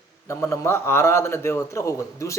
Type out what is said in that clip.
ನಮ್ಮ ನಮ್ಮ ಆರಾಧನೆ ದೇವ್ರ ಹತ್ರ ಹೋಗೋದು. ದಿವಸ.